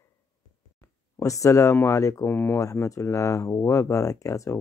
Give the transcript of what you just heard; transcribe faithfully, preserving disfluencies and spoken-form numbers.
والسلام عليكم ورحمة الله وبركاته.